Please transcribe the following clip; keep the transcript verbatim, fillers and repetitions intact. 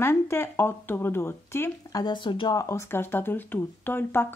otto prodotti, adesso già ho scartato il tutto, il pacco.